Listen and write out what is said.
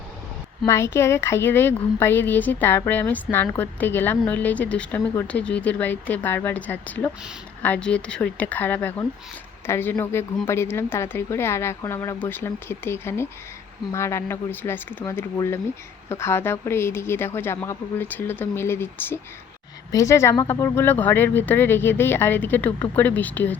মাইকে আগে খাইয়ে দিয়ে ঘুম পাড়িয়ে দিয়েছি, তারপরে আমি স্নান করতে গেলাম। নইলে এই যে দুষ্টামি করছে, জুইদের বাড়িতে বারবার যাচ্ছিলো, আর জুইয়ের তো শরীরটা খারাপ এখন, তার জন্য ওকে ঘুম পাড়িয়ে দিলাম তাড়াতাড়ি করে। আর এখন আমরা বসলাম খেতে, এখানে মা রান্না করেছিল আজকে, তোমাদের বললামই। তো খাওয়া দাওয়া করে এইদিকে দেখো জামা কাপড়গুলো ছিল তো মেলে দিচ্ছি। ভেজা জামা কাপড়গুলো ঘরের ভেতরে রেখে দিই। আর এদিকে টুকটুক করে বৃষ্টি হচ্ছে।